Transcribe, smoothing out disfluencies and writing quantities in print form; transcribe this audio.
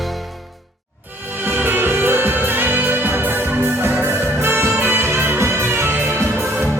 (no speech)